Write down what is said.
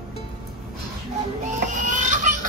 (no speech)